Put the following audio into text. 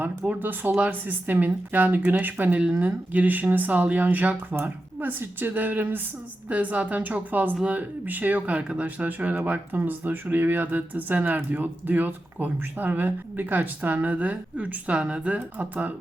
Burada solar sistemin, yani güneş panelinin girişini sağlayan jack var. Basitçe devremizde zaten çok fazla bir şey yok arkadaşlar. Şöyle baktığımızda şuraya bir adet zener diyot koymuşlar ve birkaç tane de, 3 tane de, hatta.